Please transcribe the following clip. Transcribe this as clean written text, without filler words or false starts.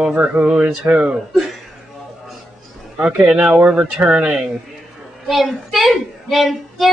Over who is who. Okay, now we're returning.